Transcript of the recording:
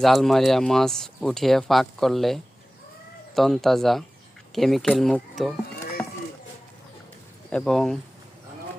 জাল মারিয়া মাছ উঠিয়ে পাক করলে তনতাজা, কেমিক্যাল মুক্ত এবং।